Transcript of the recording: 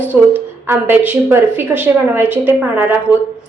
सूत आंब्याची बर्फी कसे बनवायची ते पाहणार आहोत.